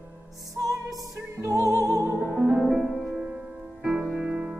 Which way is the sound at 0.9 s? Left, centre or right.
Right.